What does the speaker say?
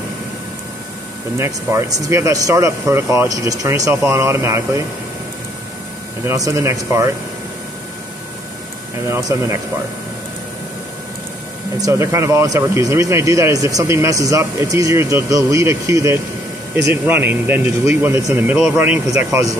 The next part. Since we have that startup protocol, it should just turn itself on automatically. And then I'll send the next part. And then I'll send the next part. And so they're kind of all in separate queues. And the reason I do that is if something messes up, it's easier to delete a queue that isn't running than to delete one that's in the middle of running, because that causes a